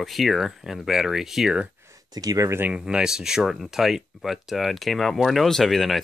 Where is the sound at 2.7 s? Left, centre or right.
Centre.